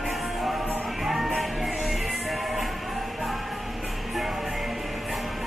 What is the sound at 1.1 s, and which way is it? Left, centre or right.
Music, centre.